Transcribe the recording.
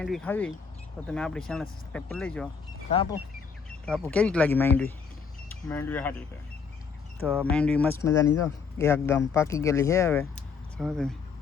માંડવી ખાવી તો તમે આપણી ચેનલ સબસ્ક્રાઈબ કરી લેજો. તો આપો કેવીક લાગી માંડવી? માંડવી સારી છે. તો માંડવી મસ્ત મજાની જો એકદમ પાકી ગયેલી છે હવે. જો તમે.